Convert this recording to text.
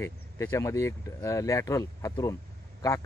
त्याच्यामध्ये एक लॅटरल हातरून.